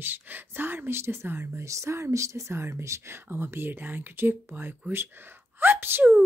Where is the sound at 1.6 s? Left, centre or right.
Right.